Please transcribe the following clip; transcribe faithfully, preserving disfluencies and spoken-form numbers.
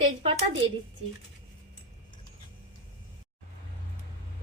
তেজপাতা দিয়ে দিচ্ছি।